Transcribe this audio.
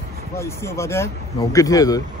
What you see over there? No, good here though.